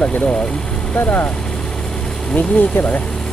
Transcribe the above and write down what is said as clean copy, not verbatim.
だけど、行ったら右に行けばね。